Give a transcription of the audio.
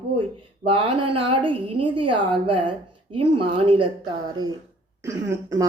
போய் வானநாடு இனிது ஆழ்வர் இம்மாநிலத்தாரே.